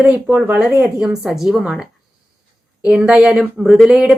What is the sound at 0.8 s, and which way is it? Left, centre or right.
Speech, centre.